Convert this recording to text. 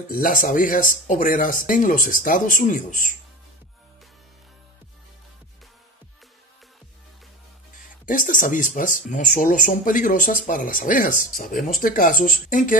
las abejas obreras en los Estados Unidos. Estas avispas no solo son peligrosas para las abejas, sabemos de casos en que